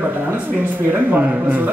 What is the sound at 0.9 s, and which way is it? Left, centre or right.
Speech, right.